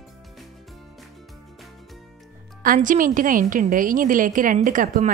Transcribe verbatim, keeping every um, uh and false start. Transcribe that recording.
അഞ്ച് മിനിറ്റ് കഴിഞ്ഞിട്ടുണ്ട്. ഇനി ഇതിലേക്ക് രണ്ട് കപ്പ്